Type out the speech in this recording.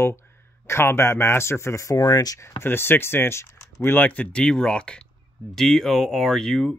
Combat Master for the 4-inch. For the 6-inch, we like the D-Ruck, Doruc.